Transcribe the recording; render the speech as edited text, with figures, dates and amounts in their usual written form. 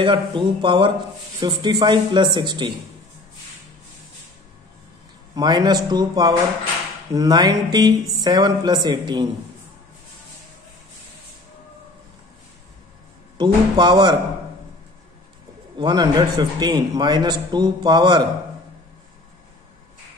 2 power 55 plus 60 minus 2 power 97 plus 18, 2 power 115 minus 2 power।